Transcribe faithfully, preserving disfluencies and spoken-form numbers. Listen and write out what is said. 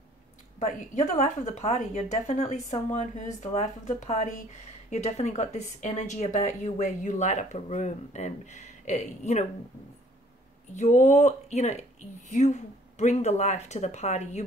But you're the life of the party. You're definitely someone who's the life of the party. You've definitely got this energy about you where you light up a room and, you know, you're, you know, you bring the life to the party. You